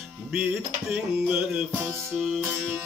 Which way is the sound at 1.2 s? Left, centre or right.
Right.